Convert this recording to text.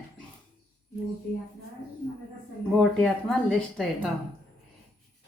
Boat യാത്ര നല്ല ഇഷ്ടമായി കേട്ടോ.